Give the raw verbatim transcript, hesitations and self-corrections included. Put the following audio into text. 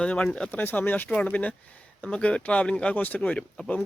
അത്രയും സമയം നഷ്ടമാണ്. പിന്നെ നമുക്ക് ട്രാവലിംഗ് ആ കോസ്റ്റൊക്കെ വരും. അപ്പം.